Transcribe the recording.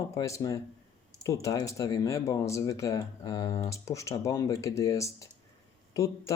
Powiedzmy tutaj ustawimy, bo on zwykle spuszcza bomby, kiedy jest tutaj.